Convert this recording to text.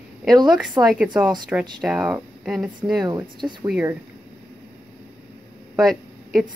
It looks like it's all stretched out and it's new. It's just weird. But it's